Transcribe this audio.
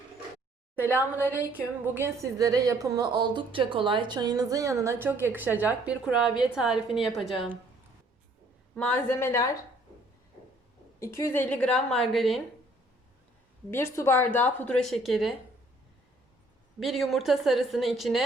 Selamun aleyküm. Bugün sizlere yapımı oldukça kolay, çayınızın yanına çok yakışacak bir kurabiye tarifini yapacağım. Malzemeler: 250 gram margarin, 1 su bardağı pudra şekeri, 1 yumurta sarısını içine.